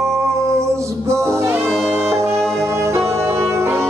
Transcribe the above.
Rosebud.